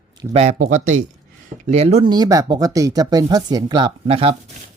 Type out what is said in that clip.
แบบปกติ เหรียญรุ่นนี้แบบปกติจะเป็นพระเศียรกลับนะครับ